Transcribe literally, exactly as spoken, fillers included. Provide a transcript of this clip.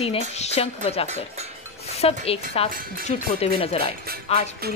ने शंख बजाकर सब एक साथ जुट होते हुए नजर आए। आज पूरी।